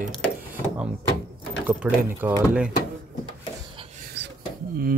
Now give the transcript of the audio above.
हम कपड़े निकाल लें।